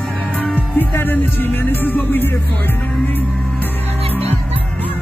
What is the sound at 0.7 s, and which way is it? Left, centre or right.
Speech, left.